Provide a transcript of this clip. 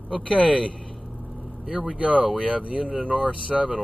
Okay, here we go. We have the Uniden R7.